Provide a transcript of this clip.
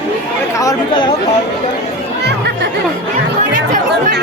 খাবার ভিড়টা দেখো, খাবার।